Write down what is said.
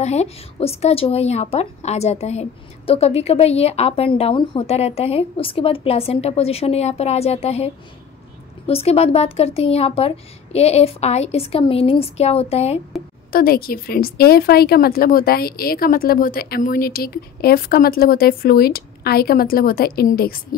है उसका जो है यहाँ पर आ जाता है। तो कभी कभी ये up and down होता रहता है। उसके बाद प्लासेंटा पोजीशन यहाँ पर आ जाता है। उसके बाद बात करते हैं यहाँ पर AFI, इसका मीनिंग्स क्या होता है। तो देखिए फ्रेंड्स, AFI का मतलब होता है, A का मतलब होता है एमोनिटिक, F का मतलब होता है फ्लूइड, I का मतलब होता है इंडेक्स।